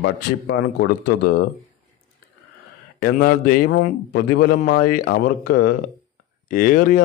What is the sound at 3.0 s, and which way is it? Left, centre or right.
Speech, left.